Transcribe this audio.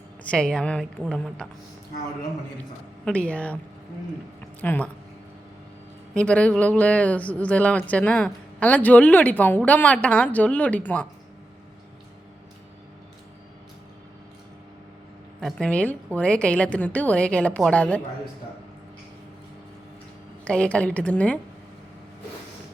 சரி, அவன் வைக்க விட மாட்டான். நான் அப்படிலாம் பண்ணியிருக்கேன். அப்படியா? ம். ஆமாம், நீ பிறகு இவ்வளோ இவ்வளோ இதெல்லாம் வச்சேன்னா அதெல்லாம் ஜொல்லு அடிப்பான், விட மாட்டான், ஜொல்லு அடிப்பான். ரத்னவேல் ஒரே கையில் தின்னுட்டு ஒரே கையில் போடாத. வாய் வச்சுட்டா. கையை கழுவிட்டு தின்னு.